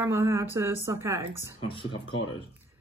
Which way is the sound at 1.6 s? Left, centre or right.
Centre.